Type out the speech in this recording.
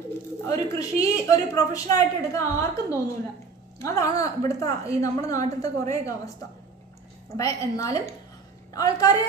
ഒരു കൃഷി ഒരു പ്രൊഫഷനായിട്ട് എടുക്കാൻ ആർക്കും തോന്നൂല. അതാണ് ഇവിടുത്തെ ഈ നമ്മുടെ നാട്ടിലത്തെ കുറേയൊക്കെ അവസ്ഥ. അപ്പം എന്നാലും ആൾക്കാർ.